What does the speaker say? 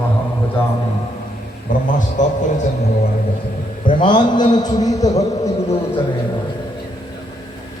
ভজামি। ব্রহ্মা স্তব করেছেন ভগবানের কাছে, প্রেমাঞ্জন চুরিত ভক্তি বিলোচনে।